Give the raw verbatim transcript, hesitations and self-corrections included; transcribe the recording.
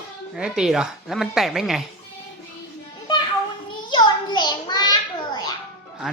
ไม่ได้ตีเหรอ แล้วมันแตกได้ไง แต่เอานี้โยนแรงมากเลยอ่ะ